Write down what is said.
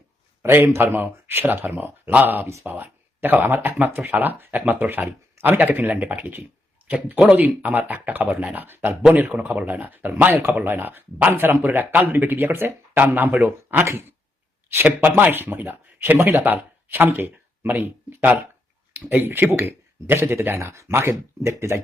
প্রেম ধর্ম, সেরা ধর্ম, লাভ is power. দেখো, আমার একমাত্র শালা, একমাত্র শাড়ি, আমি তাকে ফিনল্যান্ডে পাঠিয়েছি। সে কোনোদিন আমার একটা খবর নেয় না, তার বোনের কোনো খবর নেয় না, তার মায়ের খবর লয় না। বাঞ্ছারামপুরের এক কাল্লি বেটি বিয়ে করছে, তার নাম হলো আঁখি। সে বদমাইশ মহিলা। সে মহিলা তার স্বামীকে, মানে তার এই শিবুকে দেশে যেতে দেয় না, মাকে দেখতে যাই।